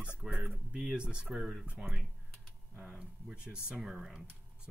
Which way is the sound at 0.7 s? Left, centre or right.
Centre.